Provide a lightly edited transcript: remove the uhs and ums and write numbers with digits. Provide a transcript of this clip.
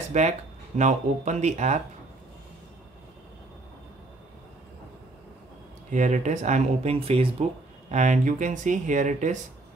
Back. Now open the app. Here it is. I'm opening Facebook and you can see here it is.